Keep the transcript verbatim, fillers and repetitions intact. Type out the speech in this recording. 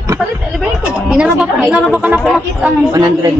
Di na ba, di na ba ka na ko makita? one hundred.